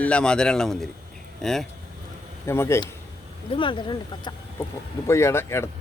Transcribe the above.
നല്ല മധുരമുള്ള മുന്തിരി. നമുക്കേ ഇത് മധുരമുണ്ട് പച്ച. ഇതിപ്പോൾ.